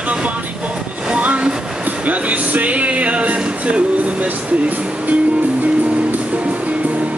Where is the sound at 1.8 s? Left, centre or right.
Right.